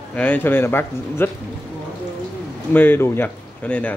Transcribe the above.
Đấy, cho nên là bác rất mê đồ Nhật, cho nên là.